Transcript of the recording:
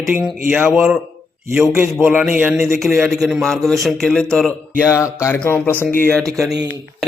यावर योगेश बोलाणे यांनी देखील या ठिकाणी मार्गदर्शन केले. तर या कार्यक्रमाप्रसंगी या ठिकाणी.